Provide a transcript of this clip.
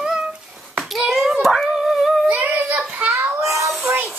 There's a power up right.